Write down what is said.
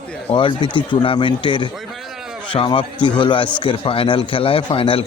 World ভিত্তিক টুর্নামেন্টের সমাপ্তি হলো আজকের ফাইনাল খেলায়। ফাইনাল।